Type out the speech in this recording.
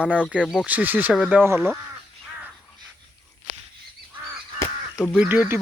মানে ওকে বকশিস হিসেবে দেওয়া হলো। তো ভিডিওটি।